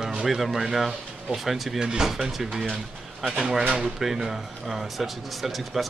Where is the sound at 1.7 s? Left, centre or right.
Centre.